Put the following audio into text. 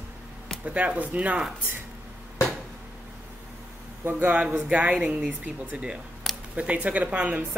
But that was not what God was guiding these people to do. But they took it upon themselves.